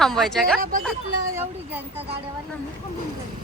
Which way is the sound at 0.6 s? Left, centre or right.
Right.